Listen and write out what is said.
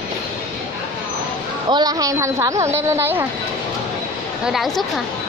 Ủa là hàng thành phẩm rồi đem lên đây hả? Rồi đại xuất hả?